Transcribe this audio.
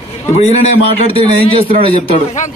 ఇప్పుడు ఈయననే మాట్లాడితే ఈయన ఏం చేస్తున్నాడో చెప్తాడు.